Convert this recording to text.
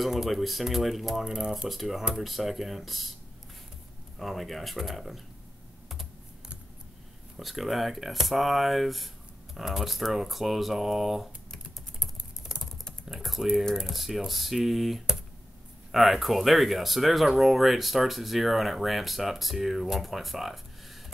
Doesn't look like we simulated long enough. Let's do 100 seconds. Oh my gosh, what happened? Let's go back, F5. Let's throw a close all, and a clear, and a CLC. All right, cool. There we go. So there's our roll rate. It starts at 0 and it ramps up to 1.5.